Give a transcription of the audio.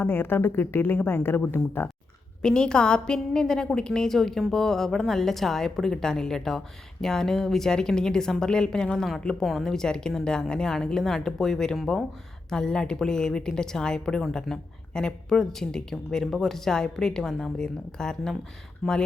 നേരത്തെ കണ്ട് കിട്ടിയില്ലെങ്കിൽ ഭയങ്കര ബുദ്ധിമുട്ടാണ്. പിന്നെ ഈ കാപ്പി തന്നെ എന്തിനാ കുടിക്കണേ ചോദിക്കുമ്പോൾ അവിടെ നല്ല ചായപ്പൊടി കിട്ടാനില്ല കേട്ടോ. ഞാൻ വിചാരിക്കുന്നുണ്ടെങ്കിൽ ഡിസംബറിൽ ചിലപ്പോൾ ഞങ്ങൾ നാട്ടിൽ പോകണമെന്ന് വിചാരിക്കുന്നുണ്ട്. അങ്ങനെയാണെങ്കിൽ നാട്ടിൽ പോയി വരുമ്പോൾ നല്ല അടിപൊളി AVTന്റെ ചായപ്പൊടി കൊണ്ടുവരണം. ഞാൻ എപ്പോഴും ചിന്തിക്കും വരുമ്പോൾ കുറച്ച് ചായപ്പൊടി ഇട്ട് വന്നാൽ മതിയെന്ന്. കാരണം.